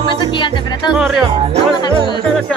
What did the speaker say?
Un beso gigante para todos. Vamos arriba. Muchas gracias.